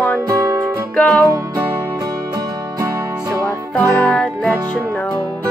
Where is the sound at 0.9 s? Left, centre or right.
Centre.